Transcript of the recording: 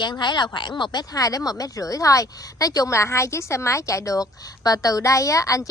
Giang thấy là khoảng 1,2 m đến 1,5 m thôi. Nói chung là hai chiếc xe máy chạy được. Và từ đây á, anh chị.